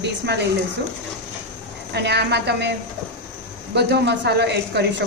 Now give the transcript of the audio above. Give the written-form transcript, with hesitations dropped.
ડીશમાં લઈ લઈશું અને આમાં તમે બધો મસાલો એડ કરી શકો.